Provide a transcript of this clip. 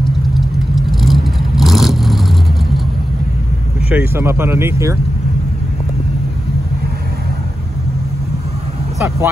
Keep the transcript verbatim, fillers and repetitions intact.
Let me show you some up underneath here. It's not quite.